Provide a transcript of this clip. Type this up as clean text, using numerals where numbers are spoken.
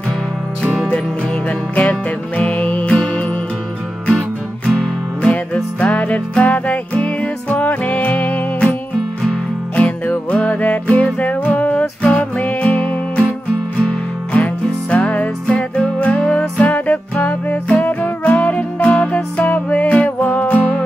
To the negon get the maid. May the started father his warning, and the world that is the worst for me. And Jesus said the words are the puppets that are riding down the subway wall.